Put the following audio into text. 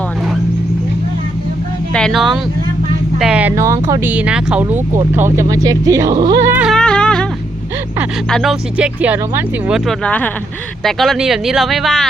อน แต่น้องเขาดีนะ เขารู้กฎเขาจะมาเช็คเที่ยว อานมสิเช็คเที่ยวน้ำมันสิเวิร์ดนะแต่กรณีแบบนี้เราไม่ว่า